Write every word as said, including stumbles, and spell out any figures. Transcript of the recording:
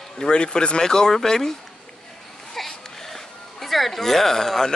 You ready for this makeover, baby? These are adorable. Yeah, I know.